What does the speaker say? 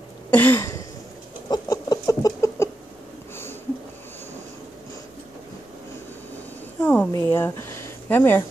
Oh, Mia. Come here.